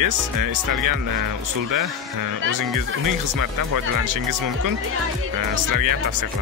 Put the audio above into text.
Istalgan usulda o'zingiz uning xizmatidan foydalanishingiz mumkin. Sizlarga ham tavsiya qilaman.